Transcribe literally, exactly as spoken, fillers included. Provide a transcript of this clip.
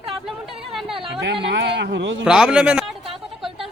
Problem ఉంటుంది కదన్న. Problem. కాకపోతే కొలతలు.